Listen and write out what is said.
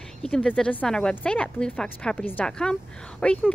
You can visit us on our website at bluefoxproperties.com, or you can